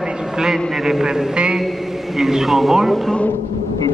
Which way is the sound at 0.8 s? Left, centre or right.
Centre.